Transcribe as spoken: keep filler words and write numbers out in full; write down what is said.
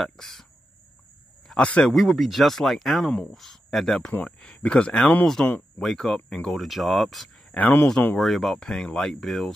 I said we would be just like animals at that point, because animals don't wake up and go to jobs. Animals don't worry about paying light bills.